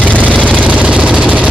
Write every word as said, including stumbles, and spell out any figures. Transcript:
(no speech)